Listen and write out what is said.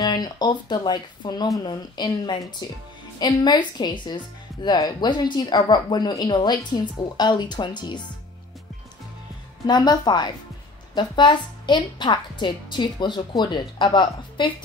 Known of the like phenomenon in men too. In most cases, though, wisdom teeth erupt when you're in your late teens or early 20s. Number 5. The first impacted tooth was recorded about 50